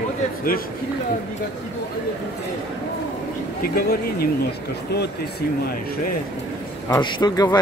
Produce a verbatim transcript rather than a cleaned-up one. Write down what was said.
Слышь? Ты говори немножко, что ты снимаешь, это. А что говорить?